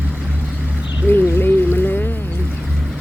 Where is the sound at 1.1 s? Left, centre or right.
Left.